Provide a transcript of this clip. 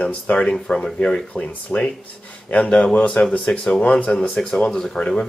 I'm starting from a very clean slate. And we also have the 6 of Wands, and the 6 of Wands is a card of